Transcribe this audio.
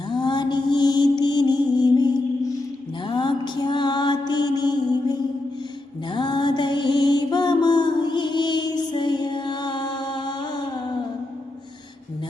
నా నీతి నీవే, నా ఖ్యాతి నీవే, నా దైవమా యేసయ్యా.